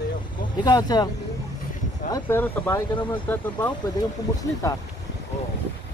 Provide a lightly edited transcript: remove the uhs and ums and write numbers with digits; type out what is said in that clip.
Ikaw, sir. Ay, pero sa bahay ka naman nagtatrabaho, pwede kang pumuslit ha. Oo.